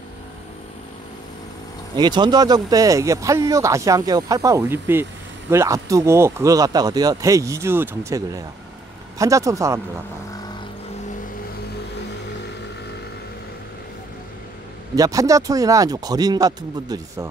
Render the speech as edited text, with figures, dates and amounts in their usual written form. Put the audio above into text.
이게 전두환 정부 때 이게 86 아시안게임 88 올림픽을 앞두고 그걸 갖다가 어떻게 대이주 정책을 해요. 판자촌 사람들 갖다가. 이제 판자촌이나 좀 거린 같은 분들 있어.